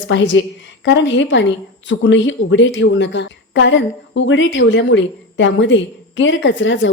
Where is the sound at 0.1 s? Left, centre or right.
Left.